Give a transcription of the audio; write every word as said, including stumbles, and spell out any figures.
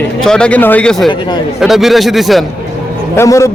ছয়টা কিনা হয়ে গেছে। এটা বিরাশি দিছেন। এ মুরব্বি।